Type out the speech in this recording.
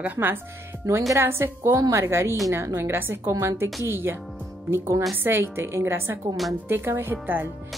Hagas más. No engrases con margarina, no engrases con mantequilla, ni con aceite, engrasa con manteca vegetal.